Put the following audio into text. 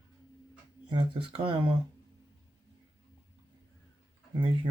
І натискаємо нижню.